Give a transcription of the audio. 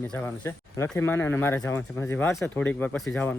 જવાનું છે લખીમાને અને મારે જવાનું છે, પછી વાર છે થોડીક વાર પછી જવાનું.